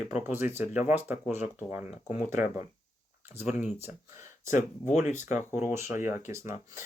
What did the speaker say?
Пропозиція для вас також актуальна. Кому треба, зверніться. Це волівська, хороша, якісна.